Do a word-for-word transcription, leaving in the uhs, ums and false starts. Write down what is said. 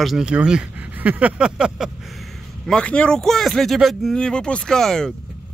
Багажники у них. Махни рукой, если тебя не выпускают.